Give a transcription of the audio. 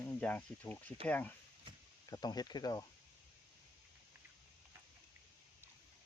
ยางสิถูกสิแพง ก็ต้องเฮ็ดคือเก่า